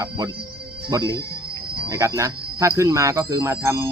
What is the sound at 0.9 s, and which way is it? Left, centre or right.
Speech, centre.